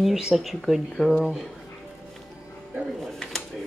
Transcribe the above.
You're such a good girl.